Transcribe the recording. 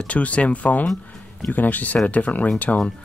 A 2 SIM phone, you can actually set a different ringtone.